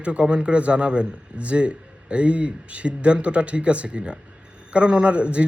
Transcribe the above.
একটু কমেন্ট করে জানাবেন যে এই সিদ্ধান্তটা ঠিক আছে কিনা। কারণ ওনার।